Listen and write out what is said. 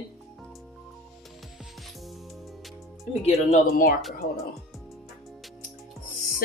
Let me get another marker. Hold on.